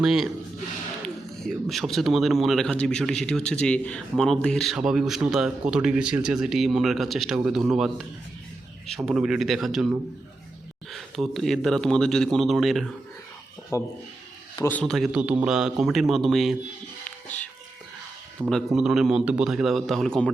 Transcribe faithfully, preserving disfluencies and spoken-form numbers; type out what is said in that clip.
সবচেয়ে তোমাদের মনে রাখার যে বিষয়টি সেটি হচ্ছে যে মানবদেহের স্বাভাবিক উষ্ণতা কত ডিগ্রি সেলসিয়াস, এটি মনে রাখার চেষ্টা করে। ধন্যবাদ সম্পূর্ণ ভিডিওটি দেখার জন্য। তো এর দ্বারা তোমাদের যদি কোনো ধরনের প্রশ্ন থাকে তো তোমরা কমেন্টের মাধ্যমে, তোমরা কোনো ধরনের মন্তব্য থাকে তাহলে কমেন্ট।